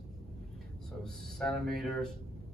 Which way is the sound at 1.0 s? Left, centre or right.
Centre.